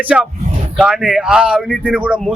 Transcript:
చేశాం. కానీ ఆ అవినీతిని కూడా.